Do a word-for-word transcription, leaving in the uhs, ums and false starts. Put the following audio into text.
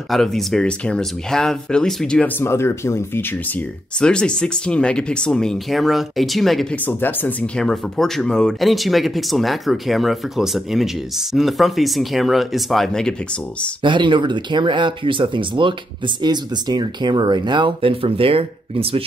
out of these various cameras we have, but at least we do have some other appealing features here. So there's a sixteen megapixel main camera, a two megapixel depth sensing camera for portrait mode, and a two megapixel macro camera for close-up images. And then the front-facing camera is five megapixels. Now heading over to the camera app, here's how things look. This is with the standard camera right now. Then from there, we can switch